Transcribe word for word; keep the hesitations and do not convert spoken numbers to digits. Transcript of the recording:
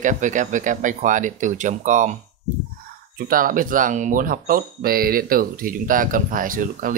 w w chấm bách khoa điện tử chấm com. Chúng ta đã biết rằng muốn học tốt về điện tử thì chúng ta cần phải sử dụng các.